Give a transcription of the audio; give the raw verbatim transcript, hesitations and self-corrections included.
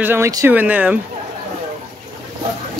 There's only two in them.